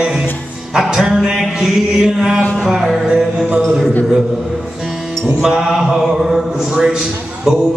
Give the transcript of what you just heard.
I turned that key and I fired that mother up. Oh, my heart was racing. Oh,